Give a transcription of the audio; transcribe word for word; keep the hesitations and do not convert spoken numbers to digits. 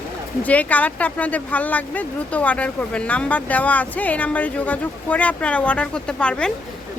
যে কালারটা আপনাদের ভাল লাগবে দ্রুত অর্ডার করবেন। নাম্বার দেওয়া আছে, এই নাম্বারে যোগাযোগ করে আপনারা অর্ডার করতে পারবেন।